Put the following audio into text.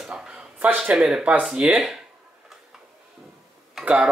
First है मेरे पास ये।